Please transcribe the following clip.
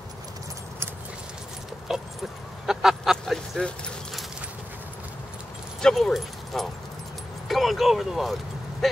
Oh. You see it? Jump over it. Oh. Come on, go over the log.